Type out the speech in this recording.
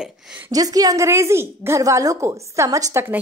जिसकी अंग्रेजी घर वालों को समझ तक नहीं।